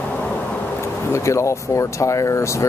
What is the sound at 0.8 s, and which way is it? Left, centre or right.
Speech, left.